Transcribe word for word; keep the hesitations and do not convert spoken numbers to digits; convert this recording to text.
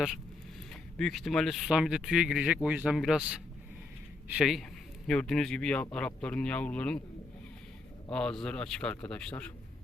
Büyük ihtimalle Susami de tüye girecek. O yüzden biraz şey, gördüğünüz gibi ya, Arapların yavruların ağızları açık arkadaşlar.